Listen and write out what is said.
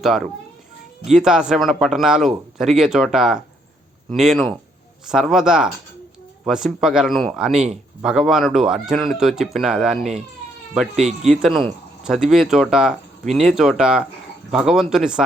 గీతాశ్రవణ పఠనాలు జరిగే చోట నేను సర్వదా వసింపగలను అని భగవానుడు అర్జునునితో చెప్పిన దాన్ని బట్టి గీతను చదివే చోట, వినే చోట భగవంతుని.